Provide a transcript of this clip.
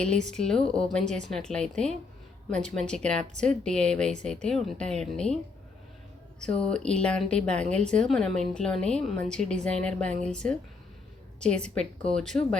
ప్లేలిస్ట్లో ఓపెన్ చేసినట్లయితే మంచి మంచి క్రాఫ్ట్స్, డిఐవైస్ అయితే ఉంటాయండి. సో ఇలాంటి బ్యాంగిల్స్ మనం ఇంట్లోనే మంచి డిజైనర్ బ్యాంగిల్స్ చేసి పెట్టుకోవచ్చు.